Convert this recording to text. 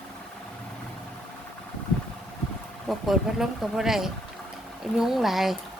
บ่เปิดพัดลมก็บ่ได้ ยุงหลาย